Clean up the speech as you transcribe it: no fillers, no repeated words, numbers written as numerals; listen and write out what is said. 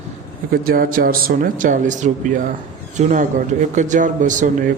1440 રૂપિયા. જુનાગઢ 1201.